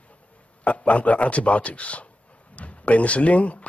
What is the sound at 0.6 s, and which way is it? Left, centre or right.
A man's voice, left.